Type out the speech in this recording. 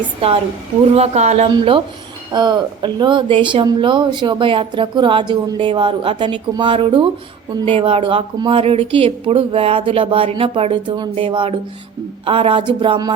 ఇస్తారు. పూర్వకాలంలో దేశంలో శోభయాత్రకు రాజు ఉండేవారు. అతని కుమారుడు ఉండేవాడు. ఆ కుమారుడికి ఎప్పుడు వ్యాధుల బారిన పడుతూ ఉండేవాడు. ఆ రాజు.